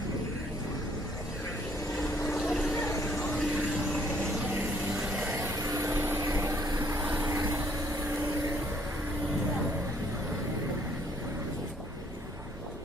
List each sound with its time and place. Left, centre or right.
2.3 s vehicle: centre
2.7 s a sound: left
3.3 s vehicle: centre
5.0 s vehicle: centre
5.3 s vehicle: right